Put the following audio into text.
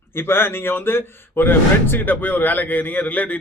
இப்போ நீங்க வந்து ஒரு ஃப்ரெண்ட்ஸ் கிட்ட போய் ஒரு வேலை கேட்குறீங்க, ரிலேட்டிவ்.